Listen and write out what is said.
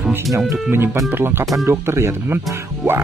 Fungsinya untuk menyimpan perlengkapan dokter ya teman-teman. Wah,